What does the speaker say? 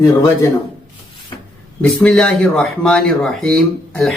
നിർവചനം. ബിസ്മില്ലാഹി റഹ്മാനി റഹീം.